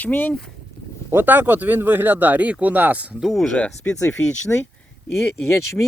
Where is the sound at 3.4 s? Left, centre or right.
Centre.